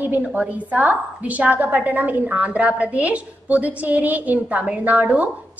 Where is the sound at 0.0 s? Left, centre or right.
Right.